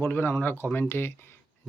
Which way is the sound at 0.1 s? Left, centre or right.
Left.